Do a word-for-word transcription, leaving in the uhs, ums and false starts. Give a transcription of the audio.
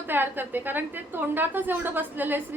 तयार करते, कारण ते तोंडातच एवढं बसलेलं आहे. श्री.